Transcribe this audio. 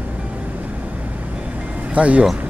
Tá aí, ó.